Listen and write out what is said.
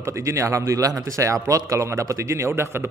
Dapat izin ya alhamdulillah nanti saya upload, kalau nggak dapat izin ya udah ke.